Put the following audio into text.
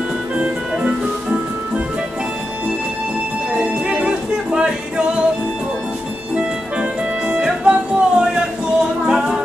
Не грусти, паренек, всем домой охота.